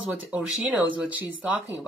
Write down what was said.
What, or she knows what she's talking about.